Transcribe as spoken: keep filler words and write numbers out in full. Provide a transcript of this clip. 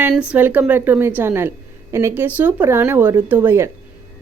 Friends, welcome back to my channel. இன்றைக்கி சூப்பரான ஒரு துவையல்.